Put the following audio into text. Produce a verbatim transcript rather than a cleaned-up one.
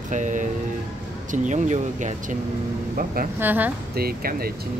Thì chín giống như gà chiên bắp á. Uh-huh. Thì cái này chín.